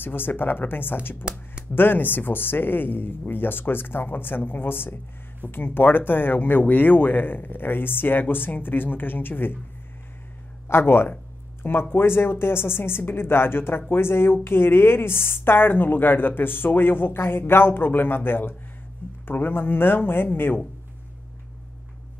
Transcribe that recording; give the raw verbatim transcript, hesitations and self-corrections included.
Se você parar para pensar, tipo, dane-se você e, e as coisas que estão acontecendo com você. O que importa é o meu eu, é, é esse egocentrismo que a gente vê. Agora, uma coisa é eu ter essa sensibilidade, outra coisa é eu querer estar no lugar da pessoa e eu vou carregar o problema dela. O problema não é meu.